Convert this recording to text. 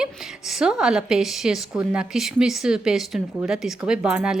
So అలా paste చేసుకున్న కిష్మిస్ పేస్ట్ను కూడా తీసుకుపోయి బాణాలు.